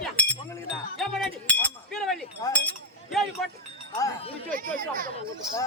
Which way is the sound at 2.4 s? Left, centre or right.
Centre.